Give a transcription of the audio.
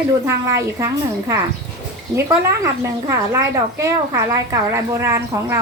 ดูทางลายอีกครั้งหนึ่งค่ะ นี่ก็รหัสหนึ่งค่ะ ลายดอกแก้วค่ะ ลายเก่าลายโบราณของเรา